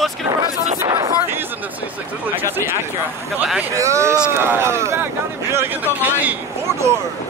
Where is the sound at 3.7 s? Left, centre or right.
Right.